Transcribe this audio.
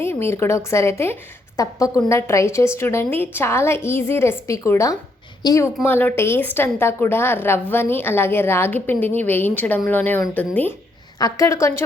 మీరు కూడా ఒకసారి అయితే తప్పకుండా ట్రై చేసి చూడండి. చాలా ఈజీ రెసిపీ కూడా. ఈ ఉప్మాలో టేస్ట్ అంతా కూడా రవ్వని అలాగే రాగి పిండిని వేయించడంలోనే ఉంటుంది. అక్కడ కొంచెం.